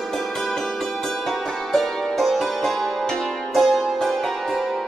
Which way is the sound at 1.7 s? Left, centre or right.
Centre.